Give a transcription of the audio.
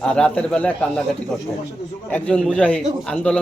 আর রাতের বেলায় কান্নাকাটি করতেন। একজন মুজাহিদ আন্দোলন।